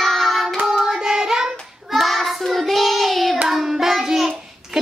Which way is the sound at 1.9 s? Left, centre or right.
Centre.